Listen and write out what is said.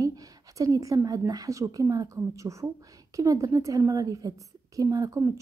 حتى يتلم عندنا حشو كما راكم تشوفوا، كما درنا تاع المرة اللي فاتت كما راكم.